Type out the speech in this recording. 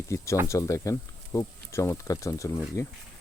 কি চঞ্চল দেখেন, খুব চমৎকার চঞ্চল মুরগি।